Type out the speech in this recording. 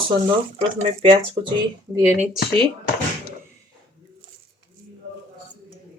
পছন্দ। প্রথমে পেঁয়াজ কুচি দিয়ে নিচ্ছি।